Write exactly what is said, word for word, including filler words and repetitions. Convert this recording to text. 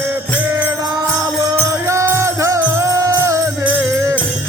फेडावया धने.